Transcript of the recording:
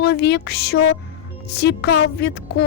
Чоловік, що тікав від.